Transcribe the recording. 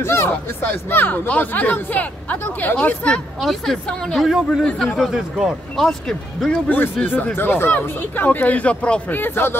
Isa is not known. Nobody I don't care. I don't care. Ask him. Do you believe Jesus is God? Ask him. Do you believe Jesus is God? Okay, he's a prophet.